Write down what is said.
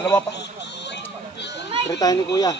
Dalawa pa. Try tayo ni Kuya.